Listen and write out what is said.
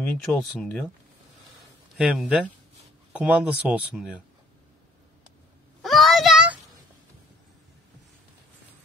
Vinç olsun diyor. Hem de kumandası olsun diyor. Ama orada.